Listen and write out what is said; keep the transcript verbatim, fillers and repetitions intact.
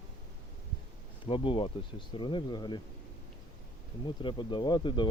Слабувато з цієї сторони взагалі. Тому треба давати, давати.